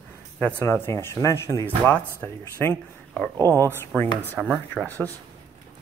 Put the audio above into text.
That's another thing I should mention. These lots that you're seeing are all spring and summer dresses.